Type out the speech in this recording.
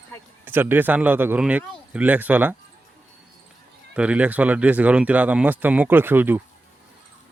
तिचा ड्रेस आणला होता घरून एक रिलॅक्सवाला, तर रिलॅक्सवाला ड्रेस घालून तिला आता मस्त मोकळं खेळू देऊ.